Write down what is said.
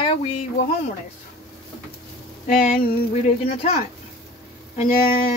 We were homeless. And we lived in a tent. And then